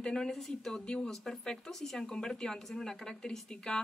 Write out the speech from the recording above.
No necesito dibujos perfectos y se han convertido antes en una característica.